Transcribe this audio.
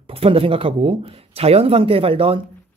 복습한다 생각하고 자연 상태에 살던.